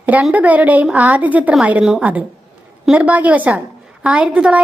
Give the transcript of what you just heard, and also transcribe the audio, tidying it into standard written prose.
രണ്ടുപേരുടെയും ആദ്യ ചിത്രമായിരുന്നു അത്. നിർഭാഗ്യവശാൽ 1900.